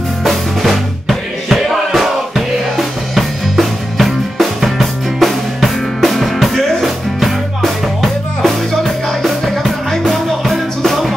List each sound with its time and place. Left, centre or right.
0.2 s music: centre